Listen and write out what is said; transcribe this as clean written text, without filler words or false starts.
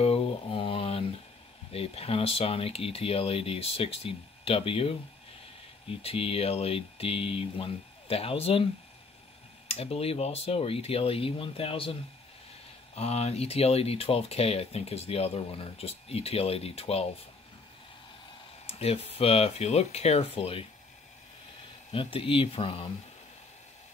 On a Panasonic ETLAD 60W, ETLAD 1000, I believe also, or ETLAE 1000. On ETLAD 12K, I think, is the other one, or just ETLAD 12. If you look carefully at the EEPROM,